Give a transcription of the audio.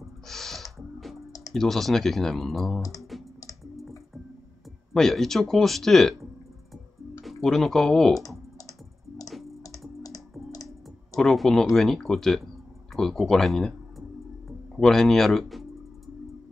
移動させなきゃいけないもんな。まあいいや、一応こうして、俺の顔を、これをこの上に、こうやって、ここら辺にね。ここら辺にやる。